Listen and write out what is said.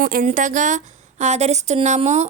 ఎంతగా ఆదరిస్తున్నామో.